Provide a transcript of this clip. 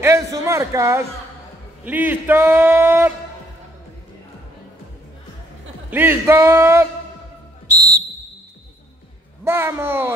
En sus marcas. ¡Listos! ¡Listos! ¡Vamos!